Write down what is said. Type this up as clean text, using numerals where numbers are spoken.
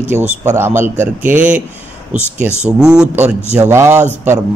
कि उस पर अमल करके उसके सबूत और जवाज़ पर।